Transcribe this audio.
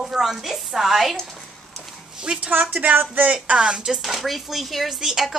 Over on this side, we've talked about the, just briefly, here's the Echo.